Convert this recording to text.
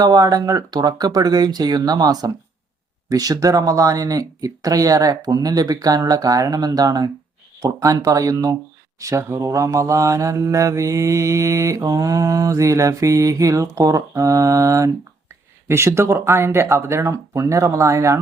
കവാടങ്ങൾ തുറക്കപ്പെടുകയും ചെയ്യുന്ന മാസം. വിശുദ്ധ റമദാനിന് ഇത്രയേറെ പുണ്യം ലഭിക്കാനുള്ള കാരണമെന്താണ്? ഖുർആൻ പറയുന്നു, ഷഹ്റു റമദാനല്ലദീ ഉൻസില ഫീഹിൽ ഖുർആൻ. വിശുദ്ധ ഖുർആനിന്റെ അവതരണം പുണ്യ റമദാനിലാണ്.